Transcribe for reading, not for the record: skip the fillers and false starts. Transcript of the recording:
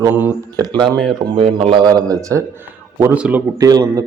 எல்லாமே ரொம்பவே நல்லா தான் இருந்துச்சு. ஒரு சில குட்டிகள் வந்து.